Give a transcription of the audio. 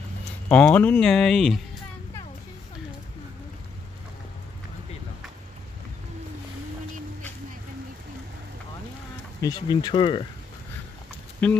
อ๋อ นู่นไง ร้านเก่าชื่อ Smoke House มันปิดเหรอ มันมา renovate ใหม่เป็น Miss Winter อ๋อนี่ไง Miss Winter นั่น